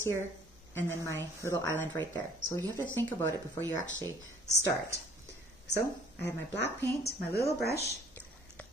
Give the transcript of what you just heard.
Here, and then my little island right there. So you have to think about it before you actually start. So I have my black paint, my little brush.